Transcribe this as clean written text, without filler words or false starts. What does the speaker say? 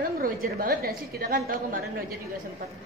Roger banget gak sih? Kita kan tahu kemarin Roger juga sempat.